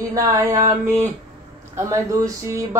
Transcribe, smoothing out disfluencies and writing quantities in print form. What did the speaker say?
নাই আমি, আমায় দোষী।